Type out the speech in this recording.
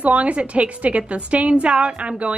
As long as it takes to get the stains out, I'm going